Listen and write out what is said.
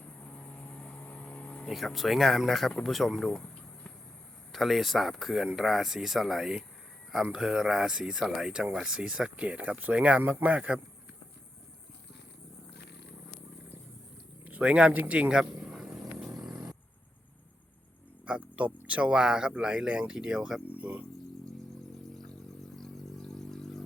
นี่ครับสวยงามนะครับคุณผู้ชมดู ทะเลสาบเขื่อนราศีสไลย อำเภอราศีสไลยจังหวัดศรีสะเกษครับ สวยงามมากๆครับ สวยงามจริง ๆ ครับ ผักตบชวาครับไหลแรงทีเดียวครับนี่